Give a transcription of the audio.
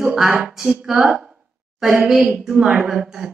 ಆರ್ಥಿಕ ಪರಿವೇ ಇದ್ದು ಮಾಡುವಂತಹದ್ದು.